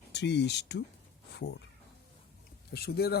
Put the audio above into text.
3:4। সুদের।